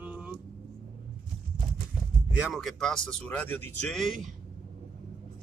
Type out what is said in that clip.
Vediamo che passa su Radio DJ.